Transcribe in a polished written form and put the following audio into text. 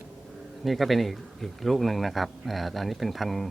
นี่ก็เป็นอีกลูกหนึ่งนะครับตอนนี้เป็นพัน